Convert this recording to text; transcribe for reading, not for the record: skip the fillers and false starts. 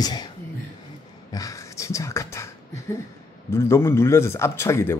야, 진짜 아깝다. 너무 눌려져서 압착이 돼.